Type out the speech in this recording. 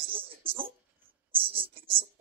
Del Perú pueden tener.